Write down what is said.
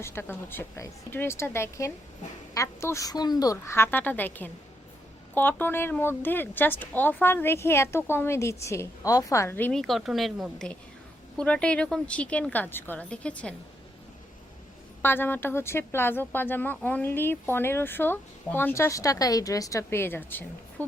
টাকা হচ্ছে প্রাইস। এই ড্রেসটা দেখেন এত সুন্দর, হাতাটা দেখেন কটনের মধ্যে, জাস্ট অফার দেখে এত কমে দিচ্ছে, অফার রিমি কটনের মধ্যে, পুরাটা এরকম চিকেন কাজ করা, দেখেছেন? পাজামাটা হচ্ছে প্লাজো পাজামা, অনলি 1550 টাকা এই ড্রেসটা পেয়ে যাচ্ছেন। খুব।